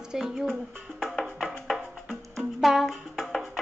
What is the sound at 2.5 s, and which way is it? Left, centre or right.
Music, centre.